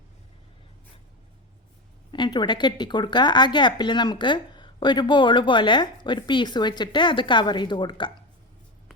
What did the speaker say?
എന്നിട്ടിവിടെ കെട്ടിക്കൊടുക്കുക. ആ ഗ്യാപ്പിൽ നമുക്ക് ഒരു ബോള് പോലെ ഒരു പീസ് വെച്ചിട്ട് അത് കവർ ചെയ്ത് കൊടുക്കാം.